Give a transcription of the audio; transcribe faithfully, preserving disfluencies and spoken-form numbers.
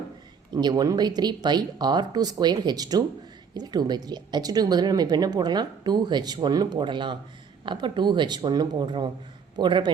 இங்கே one by three pi R two square H two இது two by three H டூக்கு பதிலாக நம்ம இப்போ என்ன போடலாம் டூ ஹெச் ஒன்று போடலாம் அப்போ டூ ஹெச் ஒன்று போடுறோம் போடுறப்ப.